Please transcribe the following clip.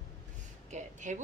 이렇게.